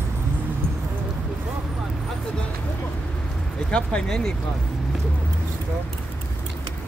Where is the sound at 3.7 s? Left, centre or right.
Centre.